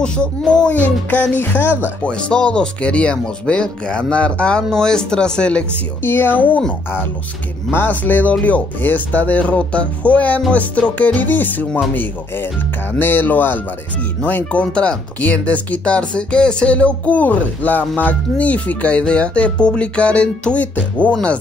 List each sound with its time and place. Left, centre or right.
0.5 s speech: centre; by 1.8 s left
2.0 s speech: centre
6.0 s speech: left
7.7 s speech: left